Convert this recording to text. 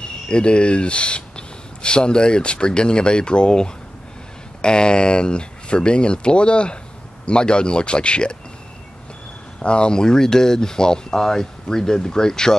It is Sunday, it's beginning of April, and for being in Florida, my garden looks like shit. We redid, well, I redid the grape truss.